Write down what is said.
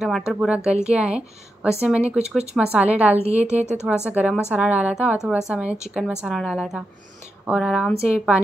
टमाटर पूरा गल गया है और इसमें मैंने कुछ कुछ मसाले डाल दिए थे। तो थोड़ा सा गरम मसाला डाला था और थोड़ा सा मैंने चिकन मसाला डाला था। और आराम से पानी।